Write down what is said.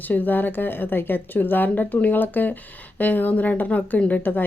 ചുരിദാറൊക്കെ തയ്ക്കാൻ. ചുരിദാറിന്റെ തുണികളൊക്കെ ഒന്ന് രണ്ടെണ്ണമൊക്കെ ഉണ്ട് കേട്ടോ.